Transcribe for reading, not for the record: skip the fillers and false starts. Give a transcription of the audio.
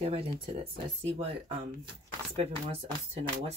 Get right into this. Let's see what Spirit wants us to know. What's